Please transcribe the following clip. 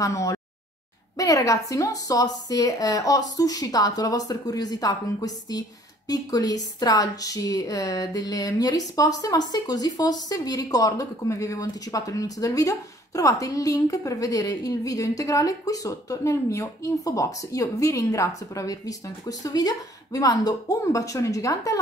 Bene ragazzi, non so se ho suscitato la vostra curiosità con questi piccoli stralci delle mie risposte, ma se così fosse vi ricordo che, come vi avevo anticipato all'inizio del video, trovate il link per vedere il video integrale qui sotto nel mio info box. Io vi ringrazio per aver visto anche questo video, vi mando un bacione gigante, alla